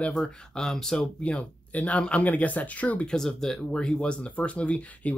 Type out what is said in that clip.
So, you know, and I'm going to guess that's true because of where he was in the first movie. He